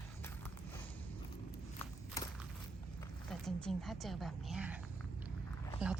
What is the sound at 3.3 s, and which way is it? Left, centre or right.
A woman's voice, centre.